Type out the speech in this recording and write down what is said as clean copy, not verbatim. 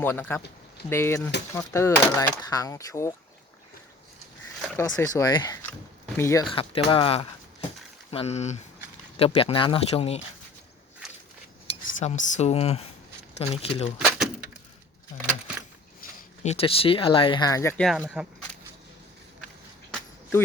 หมดนะครับ เดนมอเตอร์อะไรถังโช้ค ก็สวยๆ มีเยอะครับ แต่ว่า มัน ก็เปียกน้ำเนาะช่วงนี้ ซัมซุง ตัวนี้กิโล ฮิตาชิอะไรหายากๆนะครับ